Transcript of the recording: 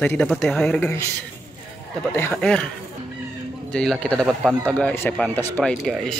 Tadi dapat THR guys. Dapat THR. Jadilah kita dapat Fanta guys, saya Fanta Sprite guys.